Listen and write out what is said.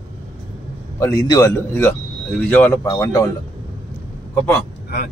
వాళ్ళు హిందీ వాళ్ళు. ఇదిగో అది విజయవాడలో వన్ టౌన్లో కుప్పం.